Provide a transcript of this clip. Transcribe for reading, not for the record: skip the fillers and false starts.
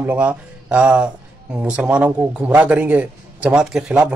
लोग मुसलमानों को गुमराह करेंगे, जमात के खिलाफ।